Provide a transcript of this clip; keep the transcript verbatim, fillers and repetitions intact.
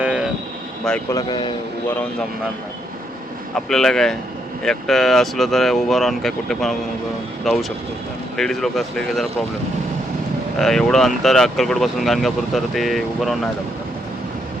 बायकोला काय उभं राहून जमणार नाही. आपल्याला काय एकटं असलो तर उभं राहून काय कुठे पण जाऊ शकतो, पण लेडीज लोक असले की जरा प्रॉब्लेम. एवढं अंतर अक्कलकोटपासून गाणगापूर, तर ते उभं राहून नाही जमणार.